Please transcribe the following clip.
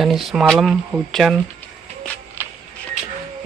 Ini semalam hujan.